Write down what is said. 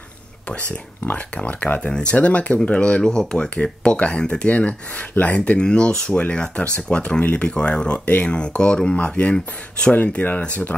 Pues sí, marca la tendencia. Además que es un reloj de lujo pues que poca gente tiene. La gente no suele gastarse 4.000 y pico euros en un Corum, más bien suelen tirar hacia otra